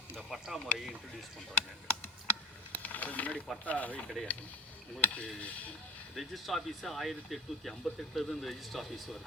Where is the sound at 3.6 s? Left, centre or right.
Left.